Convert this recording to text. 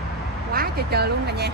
Quá trời trời luôn cả nhà.